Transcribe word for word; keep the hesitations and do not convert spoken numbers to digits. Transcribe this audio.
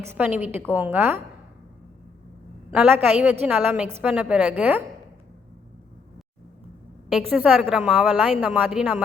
Mix பண்ணி விட்டுக்கோங்க. நல்லா கை வச்சு நல்லா மிக்ஸ் பண்ண பிறகு எக்ஸஸாக இருக்கிற மாவெல்லாம் இந்த மாதிரி நம்ம.